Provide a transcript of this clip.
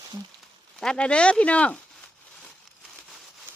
ตัดเอาเด้อพี่น้อง